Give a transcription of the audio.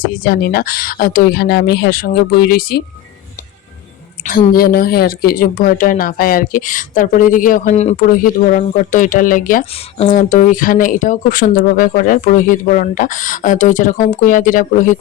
জানি না। তো এখানে আমি হের সঙ্গে বই রইছি যেন হে আর কি ভয়টয় না পায় আর কি। তারপরে এদিকে এখন পুরোহিত বরণ করতো এটার লাগিয়া। তো এখানে এটাও খুব সুন্দরভাবে করে পুরোহিত বরণটা। তো যেরকম কইয়া দিরা পুরোহিত।